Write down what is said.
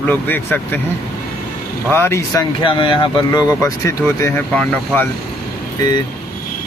लोग देख सकते हैं भारी संख्या में यहाँ पर लोग उपस्थित होते हैं पांडव फॉल के।